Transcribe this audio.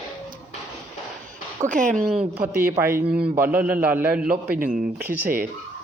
ก็แค่พอตีไปบอลเล่นแล้วลบไปหนึ่งพิเศษ